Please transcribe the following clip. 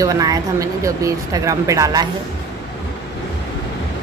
बनाया था मैंने, जो भी इंस्टाग्राम पे डाला है।